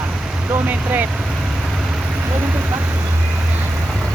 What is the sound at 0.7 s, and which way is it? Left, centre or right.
Speech, right.